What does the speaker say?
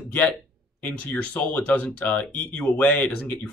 Get into your soul. It doesn't eat you away. It doesn't get you